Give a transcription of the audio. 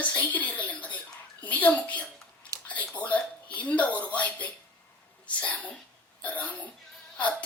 செய்கிறீர்கள் என்பது மிக முக்கியம். அதை போல இந்த ஒரு வாய்ப்பை சாமும் ராமும்.